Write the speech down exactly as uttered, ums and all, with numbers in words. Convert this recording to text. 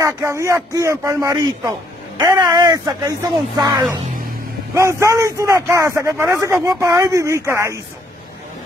Que había aquí en Palmarito era esa que hizo Gonzalo. Gonzalo hizo una casa que parece que fue para A B B que la hizo.